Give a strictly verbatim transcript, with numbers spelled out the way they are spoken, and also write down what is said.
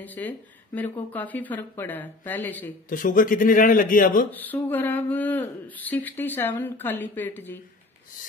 से मेरे को काफी फर्क पड़ा है पहले से। तो शुगर कितनी रहने लगी अब? शुगर अब सिक्सटी सेवन खाली पेट जी।